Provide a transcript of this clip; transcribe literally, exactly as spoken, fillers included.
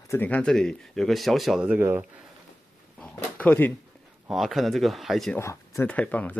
这你看这里有个小小的这个客厅，啊，看到这个海景，哇，真的太棒了。